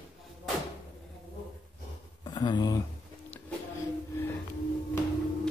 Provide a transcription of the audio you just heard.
Ahí.